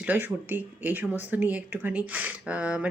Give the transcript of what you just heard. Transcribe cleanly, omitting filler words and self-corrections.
সর্দি এই সমস্ত নিয়ে একটুখানি মানে।